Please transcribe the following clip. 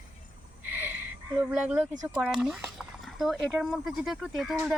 লোভ লাগলেও কিছু করার নেই। তো এটার মধ্যে যদি একটু তেঁতুল দেওয়া।